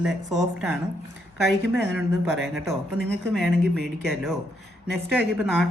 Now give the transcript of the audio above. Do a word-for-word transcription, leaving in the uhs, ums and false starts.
നല്ല സോഫ്റ്റാണ്. കഴിക്കുമ്പോൾ എങ്ങനെയുണ്ടെന്ന് പറയാം കേട്ടോ. അപ്പോൾ നിങ്ങൾക്ക് വേണമെങ്കിൽ മേടിക്കാമല്ലോ. നെക്സ്റ്റ് ആക്കി ഇപ്പോൾ നാട്ടിൽ.